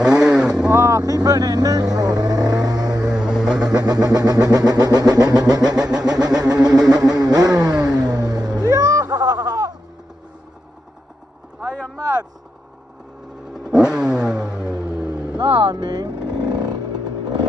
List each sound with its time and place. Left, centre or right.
0.0 s vehicle: centre
0.7 s vehicle: right
3.0 s vehicle: centre
3.6 s vehicle: right
11.6 s vehicle: left
13.5 s vehicle: centre
14.7 s vehicle: right
15.3 s vehicle: right